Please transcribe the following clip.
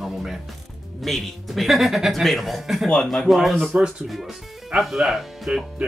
Normal man. Maybe. Debatable. Debatable. What, Mike Myers? Well, in the first two he was. After that, they